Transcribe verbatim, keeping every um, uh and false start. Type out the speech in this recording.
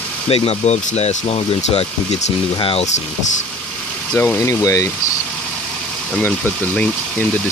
Make my bulbs last longer until I can get some new housings. So anyways, I'm gonna put the link in the